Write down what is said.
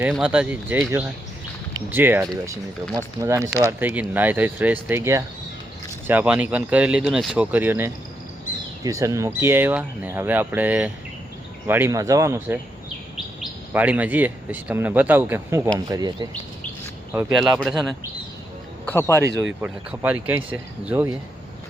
જય માતાજી, જય જોહાર, જય આદિવાસી. મિત્રો, મસ્ત મજાની સવાર થઈ ગઈ, નાહી થઈ ફ્રેશ થઈ ગયા, ચા પાણી પણ કરી લીધું ને છોકરીઓને ટ્યુશન મૂકી આવ્યા ને હવે આપણે વાડીમાં જવાનું છે. વાડીમાં જઈએ પછી તમને બતાવું કે શું કામ કરીએ તે. હવે પહેલાં આપણે છે ને ખપારી જોવી પડે. ખપારી કઈ છે જોઈએ.